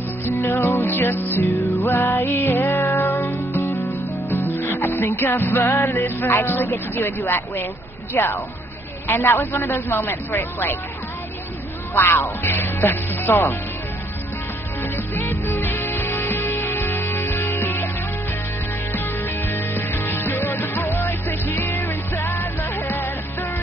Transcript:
To know just who I am. I think I finally found. I actually get to do a duet with Joe. And that was one of those moments where it's like, wow. That's the song. You're the voice I hear inside my head.